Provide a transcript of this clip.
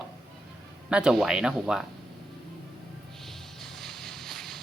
น่าจะไหวนะผมว่า